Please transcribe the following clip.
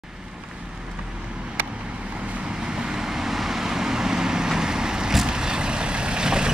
(no speech)